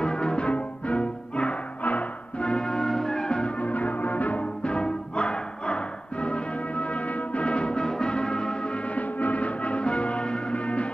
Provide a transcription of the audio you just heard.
(no speech)